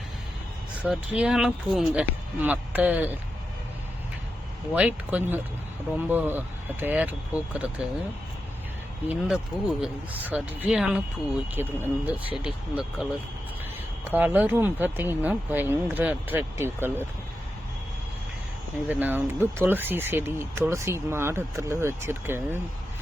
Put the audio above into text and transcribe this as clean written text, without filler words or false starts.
சரியான பூங்க. மற்ற ஒயிட் கொஞ்சம் ரொம்ப ரேர் பூக்கிறது. இந்த பூ சரியான பூ வைக்கிறதுங்க. இந்த செடி இந்த கலரும் பார்த்தீங்கன்னா பயங்கர அட்ராக்டிவ் கலர். இது நான் வந்து துளசி செடி, துளசி மாடத்தில் வச்சுருக்கேன்.